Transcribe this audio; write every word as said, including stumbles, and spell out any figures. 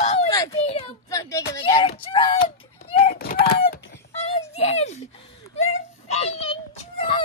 You're drunk! You're drunk! Oh shit! You're fucking drunk!